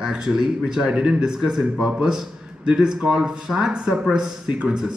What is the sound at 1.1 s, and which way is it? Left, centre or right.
A man's voice, centre.